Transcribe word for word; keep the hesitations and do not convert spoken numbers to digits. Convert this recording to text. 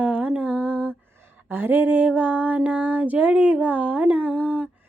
వాన, అరెరే వాన జడివాన.